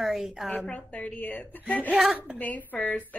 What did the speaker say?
April 30th. Yeah. May 1st.